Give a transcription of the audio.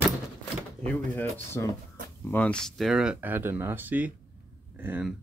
Here we have some Monstera Adansonii, and